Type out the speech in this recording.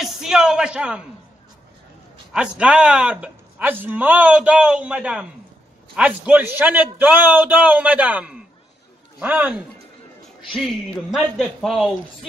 سیاوشم. از غرب از ماد آمدم، از گلشن داد آمدم. من شیرمرد پارسی.